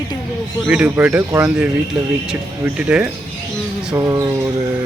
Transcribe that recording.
வீட்டுக்கு போயிட்டு குழந்தைய வீட்டில் விட்டுட்டு ஸோ ஒரு